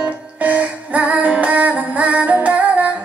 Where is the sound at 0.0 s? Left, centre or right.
Right.